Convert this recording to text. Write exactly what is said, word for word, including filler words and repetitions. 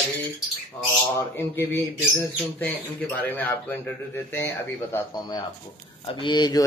और इनके भी बिजनेस सुनते हैं, इनके बारे में आपको इंटरव्यू देते हैं। अभी बताता हूँ मैं आपको। अब ये जो।